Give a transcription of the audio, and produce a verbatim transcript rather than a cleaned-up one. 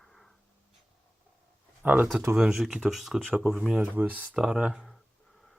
Ale te tu wężyki to wszystko trzeba powymieniać, bo jest stare.